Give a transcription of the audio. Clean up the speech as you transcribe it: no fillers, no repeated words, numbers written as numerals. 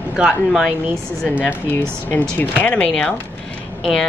Gotten my nieces and nephews into anime now. And